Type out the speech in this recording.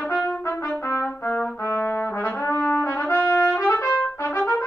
(no speech)